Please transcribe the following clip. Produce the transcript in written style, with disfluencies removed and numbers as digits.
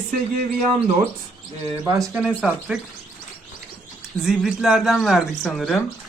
SG Wyandotte. Başka ne sattık? Zibritlerden verdik sanırım.